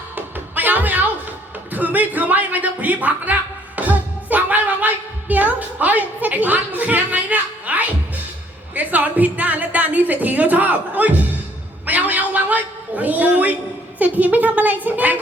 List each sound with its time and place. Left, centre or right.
0.2 s music: right
1.7 s a woman's voice: right
3.8 s music: right
5.3 s a woman's voice: right
11.9 s a sound: right
14.0 s a woman's voice: right